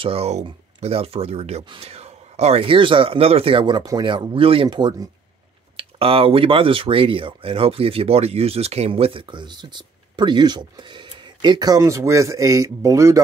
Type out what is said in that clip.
So without further ado. All right, here's another thing I want to point out, really important. When you buy this radio, and hopefully if you bought it used, this came with it, because it's pretty useful. It comes with a BlueDot